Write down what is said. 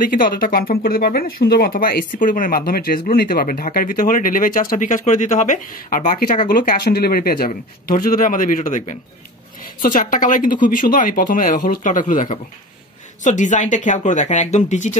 কিন্তু অর্ডারটা কনফার্ম করতে পারবেন। সুন্দরবন অথবা এসসি পরিবহনের মাধ্যমে ড্রেসগুলো নিতে পারবেন। ঢাকার ভিতর হলে ডেলিভারি চার্জটা বিকাশ করে দিতে হবে, আর বাকি টাকাগুলো cash on delivery পেয়ে যাবেন। ধৈর্য ধরে আমাদের ভিডিওটা দেখবেন। সো চারটা কালার কিন্তু খুবই সুন্দর। আমি প্রথমে হলুদ কালারটা খুলে দেখাবো। সো ডিজাইনটা খেয়াল করে দেখেন, একদম ডিজিটাল।